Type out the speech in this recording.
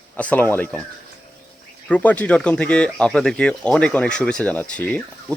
আসসালামু আলাইকুম। property.com থেকে আপনাদেরকে অনেক অনেক শুভেচ্ছা জানাচ্ছি।